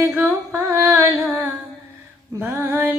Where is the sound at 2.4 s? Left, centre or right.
Right.